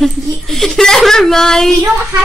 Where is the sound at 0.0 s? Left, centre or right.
Centre.